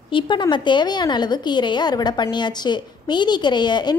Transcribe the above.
இப்போ நம்ம தேவையான அளவு கீரையை அறுவடை பண்ணியாச்சு. மீதி கீரையை